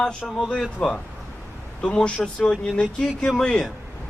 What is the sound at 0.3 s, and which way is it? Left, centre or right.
Speech, centre.